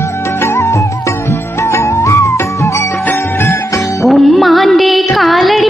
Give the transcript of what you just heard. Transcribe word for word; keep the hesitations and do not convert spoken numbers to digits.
Ummante Kalady.